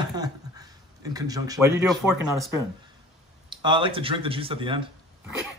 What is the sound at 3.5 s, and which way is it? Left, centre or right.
Speech, centre.